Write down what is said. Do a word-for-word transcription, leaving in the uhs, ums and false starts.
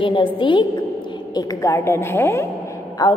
नज़दीक एक गार्डन है। और।